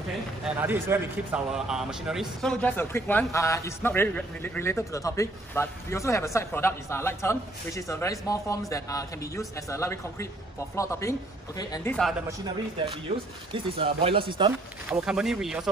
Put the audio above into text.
Okay, and this is where we keep our machineries. So just a quick one, it's not very related to the topic, but we also have a side product, it's Litetherm, which is a very small forms that can be used as a lightweight concrete for floor topping. Okay, and these are the machineries that we use. This is a boiler system. Our company, we also